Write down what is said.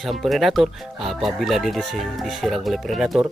Predator. Apabila dia diserang oleh predator.